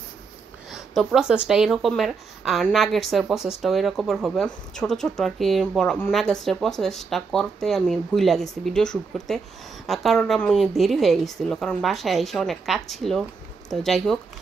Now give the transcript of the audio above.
তো প্রসেসটা এরকমের, আর নাগেটসের প্রসেসটাও এরকমের হবে, ছোট ছোট আর কি। বড় নাগেটসের প্রসেসটা করতে আমি ভুলে গেছি ভিডিও শ্যুট করতে, কারণ আমি দেরি হয়ে গেছিলো, কারণ বাসায় এসে অনেক কাজ ছিল। তো যাই হোক।